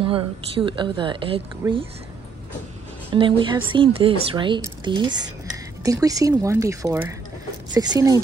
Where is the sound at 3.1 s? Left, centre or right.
Centre.